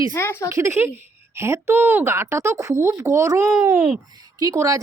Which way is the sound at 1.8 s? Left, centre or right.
Right.